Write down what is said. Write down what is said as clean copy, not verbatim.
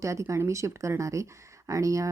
त्या ठिकाणी मी शिफ्ट करणार आहे. आणि